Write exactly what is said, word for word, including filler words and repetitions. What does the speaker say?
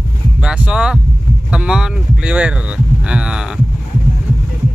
Baso Temon Kliwir. Nah.